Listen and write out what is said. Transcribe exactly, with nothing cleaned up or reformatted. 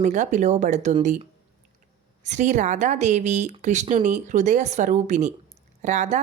పిలువబడుతుంది. శ్రీ రాధాదేవి కృష్ణుని హృదయ స్వరూపిణి. రాధా.